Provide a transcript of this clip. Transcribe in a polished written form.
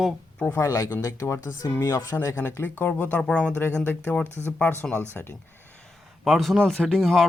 Profile icon দেখতে পারতেছি me option, এখানে ক্লিক করব। তারপর আমাদের এখানে দেখতে পারতেছি personal setting. Personal setting হওয়ার